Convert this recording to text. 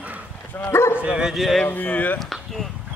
Se vedi en büyüğü.